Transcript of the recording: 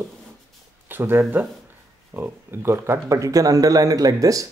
So that the, oh, it got cut, but you can underline it like this.